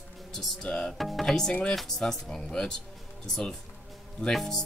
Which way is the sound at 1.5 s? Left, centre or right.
Left.